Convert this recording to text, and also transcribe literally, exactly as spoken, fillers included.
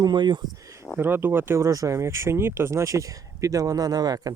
Думаю, радувати врожаєм. Якщо ні, то значить, піде вона на векенд.